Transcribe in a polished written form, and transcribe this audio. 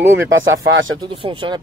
Volume, passar faixa, tudo funciona.